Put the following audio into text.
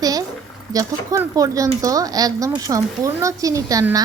যতক্ষণ পর্যন্ত একদম সম্পূর্ণ চিনিটা না।